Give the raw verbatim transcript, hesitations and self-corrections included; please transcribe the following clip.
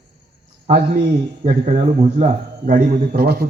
आज मी या ठिकाणी आलो भोजला, गाडीमध्ये प्रवास होत.